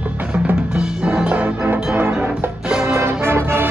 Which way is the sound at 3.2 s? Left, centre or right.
Right.